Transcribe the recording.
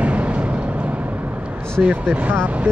See if they pop.